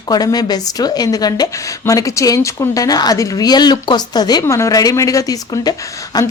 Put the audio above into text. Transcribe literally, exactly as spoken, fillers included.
చేయించుకోవడమే best. ఎందుకంటే మనకి చేయించుకుంటేనే అది రియల్ లుక్ వస్తుంది. మనం రెడీమేడ్గా తీసుకుంటే అంత.